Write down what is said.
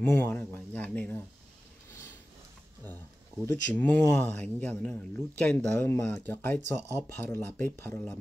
Mua na, kuv hais ncaj nej na. Kuv twb tsis muag, hais ncaj ntawd na, lub caij ntawd mas cov qaib txog 2000 dollar 3000 dollar.